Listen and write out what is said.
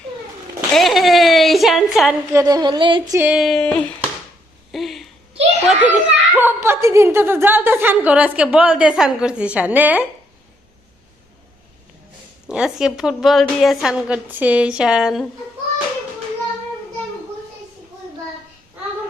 এই ঈশান স্নান করে ফেলেছে। প্রতিদিন তো জল দিয়ে স্নান করো, আজকে বল দিয়ে স্নান করছিস ঈশান। নে, আজকে ফুটবল দিয়ে স্নান করছে ঈশান। আমার।